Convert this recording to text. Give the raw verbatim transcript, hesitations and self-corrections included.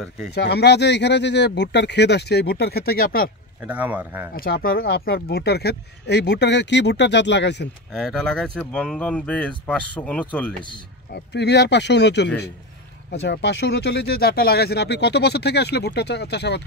আর কি। আচ্ছা, আমরা যে এখানে যে যে ভুট্টার ক্ষেত আসছে, এই ভুট্টার ক্ষেতটা কি আপনার? এটা আমার, হ্যাঁ। আচ্ছা, আপনার আপনার ভুট্টার ক্ষেত, এই ভুট্টার ক্ষেত কি ভুট্টার জাত লাগাইছেন? এটা লাগাইছে বন্ধন বীজ পাঁচশো উনচল্লিশ, প্রিমিয়ার পাঁচশো উনচল্লিশ। আচ্ছা, পাঁচশো উনচল্লিশ যে জাতটা লাগাইছেন, আপনি কত বছর থেকে আসলে ভুট্টা চাষাবাদ?